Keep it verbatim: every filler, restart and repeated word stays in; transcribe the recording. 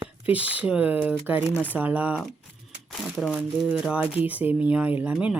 Fish கறி மசாலா, அப்புறம் வந்து ராகி சேமியா எல்லாமே.